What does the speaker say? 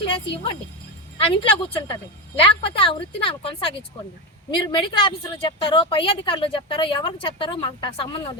వేసి ఇవ్వండి, ఆమె ఇంట్లో కూర్చుంటది. లేకపోతే ఆ వృత్తిని ఆమె కొనసాగించుకోండి. మీరు మెడికల్ ఆఫీసర్లు చెప్తారో పై అధికారులు చెప్తారో ఎవరికి చెప్తారో మాకు సంబంధం లేదు.